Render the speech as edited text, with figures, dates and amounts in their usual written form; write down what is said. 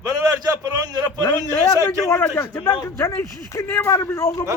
Bana vereceğim para 10 lira, para 10 lira. Sen Ne yapıcı olacak? kendin taşıdın. Demek ki senin şişkinliği varmış o gün.